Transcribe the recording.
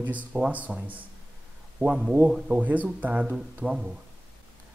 Ou ações. O amor é o resultado do amor.